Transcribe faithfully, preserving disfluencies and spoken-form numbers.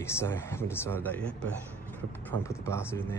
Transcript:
So I haven't decided that yet, but I'll try and put the bastard in there.